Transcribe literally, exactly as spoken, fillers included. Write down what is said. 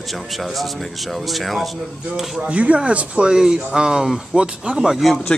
Jump shots, just making sure I was challenging. You guys played, um, well, talk about you in particular.